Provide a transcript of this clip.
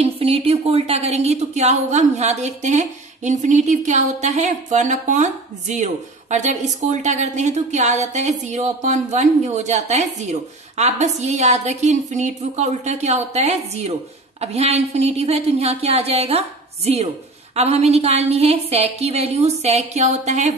Infinitive को उल्टा करेंगे तो क्या होगा, हम यहाँ देखते हैं इन्फिनेटिव क्या होता है 1/0, और जब इसको उल्टा करते हैं तो क्या आ जाता है 0/1, ये हो जाता है 0। आप बस ये याद रखिए इन्फिनेटिव का उल्टा क्या होता है 0। अब यहाँ इन्फिनेटिव है तो यहाँ क्या आ जाएगा 0। अब हमें निकालनी है सेक की वैल्यू। सेक क्या होता है?